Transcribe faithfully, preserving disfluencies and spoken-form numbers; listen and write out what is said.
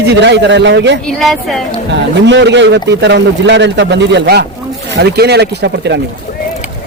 ಇದ್ದೀರಾ ಈ ತರ ಎಲ್ಲ ಹೋಗಿ? ಇಲ್ಲ ಸರ್. ಆ, ನಿಮ್ಮೂರಿಗೆ ಇವತ್ತು ಈ ತರ ಒಂದು ಜಿಲ್ಲಾಡಳಿತ ಬಂದಿದೆಯಲ್ವಾ, ಅದಕ್ಕೇನ್ ಹೇಳಕ್ ಇಷ್ಟಪಡ್ತೀರಾ ನೀವು?